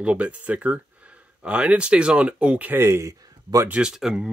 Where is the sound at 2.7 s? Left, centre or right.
Right.